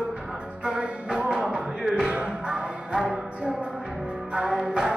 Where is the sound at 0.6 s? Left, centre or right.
Right.